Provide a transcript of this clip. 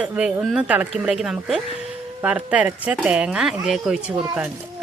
ഒന്ന് തിളയ്ക്കുമ്പോഴേക്ക് നമുക്ക് വറുത്തരച്ച തേങ്ങ ഇതിലേക്ക് ഒഴിച്ച് കൊടുക്കാനുണ്ട്.